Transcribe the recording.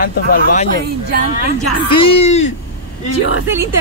Llanto fue al baño. En llanto. Sí. Jocelyn, te